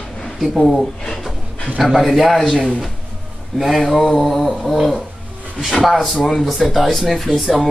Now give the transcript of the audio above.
Tipo, a aparelhagem, né? Ou o espaço onde você está, isso não influencia muito.